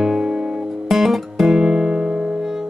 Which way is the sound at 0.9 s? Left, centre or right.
Centre.